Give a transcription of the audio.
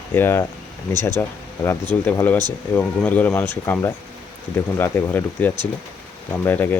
এরা নিশাচর, রাতে চলতে ভালোবাসে এবং ঘুমের ঘরে মানুষকে কামড়ায়। তো দেখুন রাতে ঘরে ঢুকতে যাচ্ছিলো, তো আমরা এটাকে।